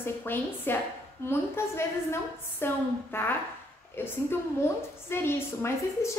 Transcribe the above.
Consequência, muitas vezes não são, tá? Eu sinto muito dizer isso, mas existe